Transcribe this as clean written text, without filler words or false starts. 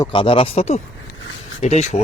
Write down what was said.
কাদা রাস্তা তো, এটাই সমস্যা।